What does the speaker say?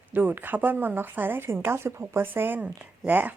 ดูดคาร์บอนมอนอกไซด์ได้ถึง 96%และ